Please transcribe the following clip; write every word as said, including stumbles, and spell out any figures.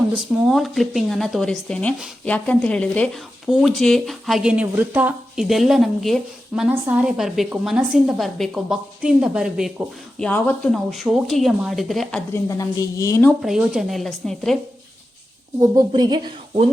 ಒಂದು ಸ್ಮಾಲ್ ಕ್ಲಿಪ್ಪಿಂಗನ್ನು ತೋರಿಸ್ತೇನೆ. ಯಾಕಂತ ಹೇಳಿದರೆ ಪೂಜೆ ಹಾಗೆಯೇ ವ್ರತ ಇದೆಲ್ಲ ನಮಗೆ ಮನಸಾರೆ ಬರಬೇಕು, ಮನಸ್ಸಿಂದ ಬರಬೇಕು, ಭಕ್ತಿಯಿಂದ ಬರಬೇಕು. ಯಾವತ್ತು ನಾವು ಶೋಕಿಗೆ ಮಾಡಿದರೆ ಅದರಿಂದ ನಮಗೆ ಏನೂ ಪ್ರಯೋಜನ ಇಲ್ಲ ಸ್ನೇಹಿತರೆ. ಒಬ್ಬೊಬ್ಬರಿಗೆ ಒಂದು.